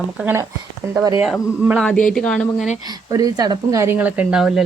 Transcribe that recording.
നമുക്കങ്ങനെ എന്താ പറയുക, നമ്മളാദ്യമായിട്ട് കാണുമ്പോൾ ഇങ്ങനെ ഒരു ചടപ്പും കാര്യങ്ങളൊക്കെ ഉണ്ടാവില്ലല്ലോ.